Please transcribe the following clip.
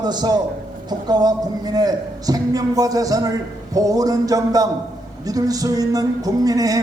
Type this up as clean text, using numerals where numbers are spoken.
로서 국가와 국민의 생명과 재산을 보호하는 정당, 믿을 수 있는 국민의힘.